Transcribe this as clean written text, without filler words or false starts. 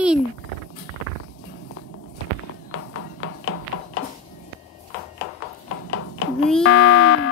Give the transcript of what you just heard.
Green.